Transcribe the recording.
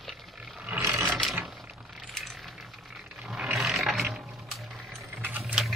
(no speech)